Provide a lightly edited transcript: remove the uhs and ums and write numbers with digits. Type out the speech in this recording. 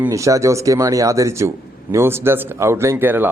Nisha Jose K Mani ആദരിച്ചു. News desk, outline Kerala.